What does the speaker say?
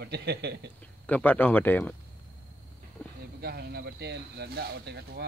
Keumpat oh batée, Mat. Saya peugah na batée landak watée ka tuha.